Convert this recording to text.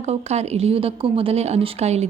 Raghav car ಇಳಿಯುವುದಕ್ಕೂ ಮೊದಲೇ ಅನುಷ್ಕಾ ಇಳಿದ.